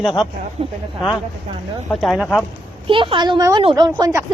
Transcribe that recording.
นะครับ เป็นสถานที่ราชการเนอะ เข้าใจนะครับ พี่คะรู้ไหมว่าหนูโดนคนจาก